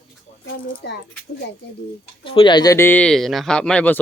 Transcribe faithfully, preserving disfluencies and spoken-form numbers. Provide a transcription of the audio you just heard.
ก็รู้จักผู้ใหญ่ใจดี ผู้ใหญ่ใจดีนะครับ ไม่ประส